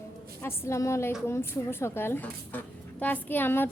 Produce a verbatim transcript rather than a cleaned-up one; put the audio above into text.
আসসালামু আলাইকুম, শুভ সকাল। তো আজকে আমার।